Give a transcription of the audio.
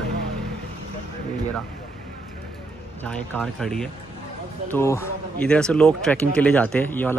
ये रहा जहाँ एक कार खड़ी है। तो इधर से लोग ट्रैकिंग के लिए जाते हैं। ये वाला।